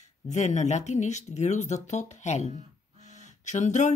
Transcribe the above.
Dhe në latinisht virus do të thotë helm. Qëndrojnë.